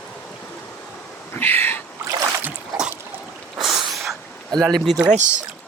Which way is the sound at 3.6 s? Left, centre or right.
Centre.